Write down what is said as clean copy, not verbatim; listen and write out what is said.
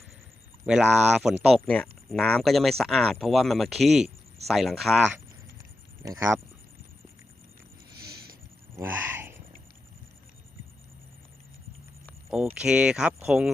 เวลาฝนตกเนี่ยน้ำก็จะไม่สะอาด เพราะว่ามันมาขี้ใส่หลังคา นะครับ ว้าย โอเคครับคง